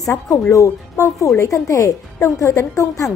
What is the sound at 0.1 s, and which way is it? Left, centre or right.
Speech, left.